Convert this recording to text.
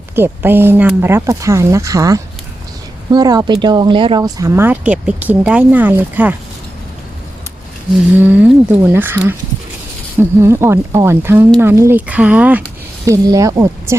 เก็บไปนำรับประทานนะคะ เมื่อเราไปดองแล้วเราสามารถเก็บไปกินได้นานเลยค่ะ ดูนะคะ อ่อนๆทั้งนั้นเลยค่ะ เห็นแล้วอดใจ